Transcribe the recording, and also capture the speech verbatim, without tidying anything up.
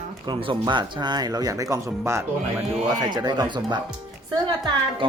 กล่องสมบัติใช่ เราอยากได้กล่องสมบัติ ตัวไหน มาดูว่าใครจะได้กล่องสมบัติ ซึ่งอาจารย์